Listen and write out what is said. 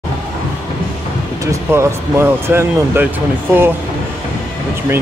We just passed mile 10 on day 24, which means